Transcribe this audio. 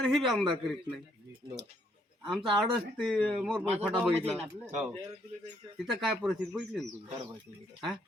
हे B आमदार करीत नाही. आमचा आडस ते मोरपळ फाटा बघितला, हो. तिथं काय परिस्थिती बघितली ना तुम्ही? खरं. हा.